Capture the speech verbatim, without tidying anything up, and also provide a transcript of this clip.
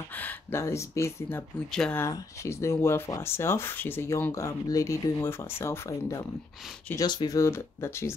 that is based in Abuja. She's doing well for herself. She's a young um, lady doing well for herself, and um, she just revealed that she's